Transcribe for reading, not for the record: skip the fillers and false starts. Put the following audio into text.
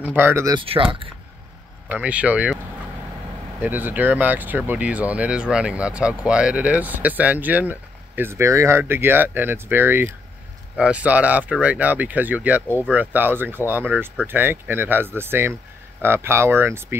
Part of this truck, let me show you. It is a Duramax turbodiesel and it is running. That's how quiet it is. This engine is very hard to get and it's very sought after right now because you'll get over 1,000 kilometers per tank and it has the same power and speed.